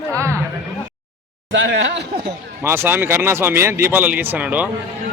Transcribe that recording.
మా స్వామి కరుణాస్వామి దీపాలు వెలిగిస్తున్నాడు.